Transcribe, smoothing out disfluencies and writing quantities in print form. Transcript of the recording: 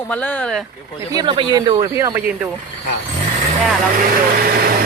มาเลอร์เลยเดี๋ยวพี่เราไปยืนดูเดี๋ยวพี่ลองไปยืนดู ครับ เนี่ยเรายืนดู